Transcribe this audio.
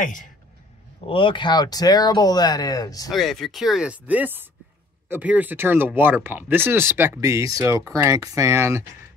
Look how terrible that is. Okay, if you're curious, this appears to turn the water pump. This is a Spec B, so crank, fan,